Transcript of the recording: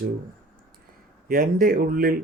എന്റെ ഉള്ളിൽ.